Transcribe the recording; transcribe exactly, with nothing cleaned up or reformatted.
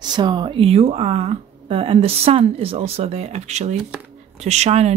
So you are, uh, and the sun is also there actually to shine on.